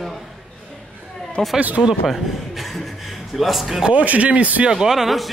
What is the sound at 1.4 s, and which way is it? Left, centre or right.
Speech, centre.